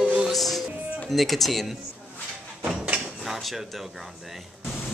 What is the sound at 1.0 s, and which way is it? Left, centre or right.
Speech, centre.